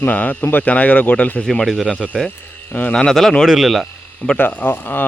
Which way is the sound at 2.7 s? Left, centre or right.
Left.